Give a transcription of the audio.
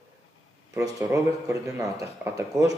просторових координатах, а також.